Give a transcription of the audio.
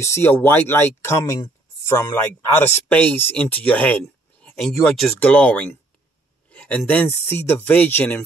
You see a white light coming from like outer space into your head, and you are just glowing. And then see the vision in